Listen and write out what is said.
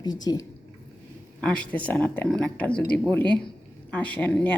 Busy, আসতে চায় না তেমন একটা। যদি বলি আসেন, নিয়ে।